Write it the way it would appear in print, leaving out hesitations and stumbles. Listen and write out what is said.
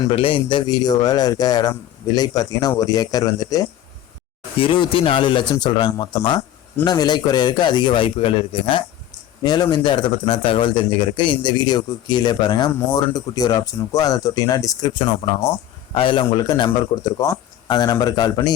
நண்பர்களே, இந்த வீடியோவில் இருக்க இடம் விலை பார்த்தீங்கன்னா ஒரு ஏக்கர் வந்துட்டு 24 லட்சம் சொல்கிறாங்க மொத்தமாக. இன்னும் விலை குறையறதுக்கு அதிக வாய்ப்புகள் இருக்குங்க. மேலும் இந்த இடத்த பற்றின தகவல் தெரிஞ்சுக்கிறதுக்கு இந்த வீடியோவுக்கு கீழே பாருங்கள், மோரண்டு குட்டி ஒரு ஆப்ஷன் இருக்கும். அதை தொட்டிங்கன்னா டிஸ்கிரிப்ஷன் ஓப்பன் ஆகும். அதில் உங்களுக்கு நம்பர் கொடுத்துருக்கோம். அந்த நம்பருக்கு கால் பண்ணி.